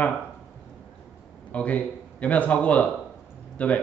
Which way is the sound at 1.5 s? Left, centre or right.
Centre.